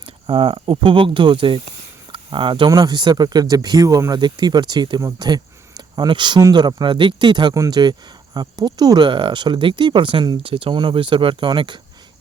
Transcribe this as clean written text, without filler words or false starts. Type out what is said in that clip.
উপভোগ্য যে যমুনা ফিউচার পার্কের যে ভিউ আমরা দেখতেই পারছি ইতিমধ্যে অনেক সুন্দর। আপনারা দেখতেই থাকুন যে প্রচুর আসলে দেখতেই পারছেন যে যমুনা ফিউচার পার্কে অনেক।